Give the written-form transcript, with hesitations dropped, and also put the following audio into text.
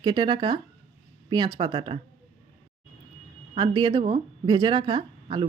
কেটে রাখা পেঁয়াজ পাতাটা, আর দিয়ে দেবো ভেজে রাখা আলু।